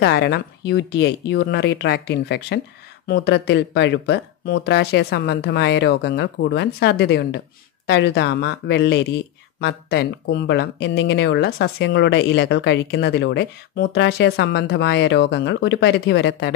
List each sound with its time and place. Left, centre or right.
0.0 s speech: left